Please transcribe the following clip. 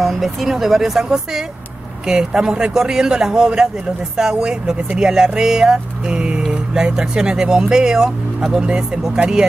Vecinos de Barrio San José, que estamos recorriendo las obras de los desagües, lo que sería la rea, las extracciones de bombeo, a donde desembocaría.